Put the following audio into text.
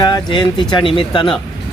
जयंतीच्या निमित्तानं.